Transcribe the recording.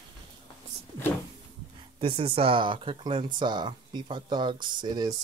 This is Kirkland's beef hot dogs. It is.